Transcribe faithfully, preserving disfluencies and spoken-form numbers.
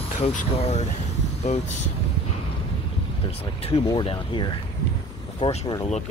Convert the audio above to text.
Coast Guard boats. There's like two more down here. But first we're gonna look.